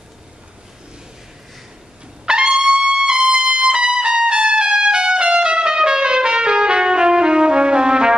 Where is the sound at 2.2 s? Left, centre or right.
Right.